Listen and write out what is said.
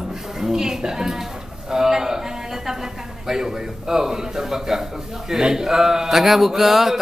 Okey, Tak pernah. Latar belakang. Bio, bio. Oh, latar belakang. Okey. Tangan buka.